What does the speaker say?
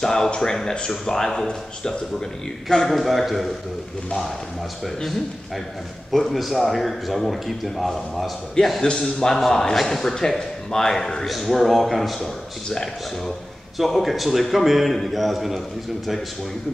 Style training, that survival stuff that we're going to use. Kind of going back to the my space. I'm putting this out here because I want to keep them out of my space. Yeah, this is my I can protect my area. This is where it all kind of starts. Exactly. So they've come in and the guy's gonna take a swing. He's gonna